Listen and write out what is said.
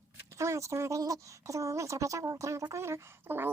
상황을 지켜보기로 했는데 배송을 제가 발주하고 대량으로 하느라 조금 많이.